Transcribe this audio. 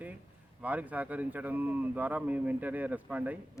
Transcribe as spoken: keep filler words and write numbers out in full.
వారికి సహకరించడం ద్వారా మేము వెంటనే రెస్పాండ్ అయ్యి.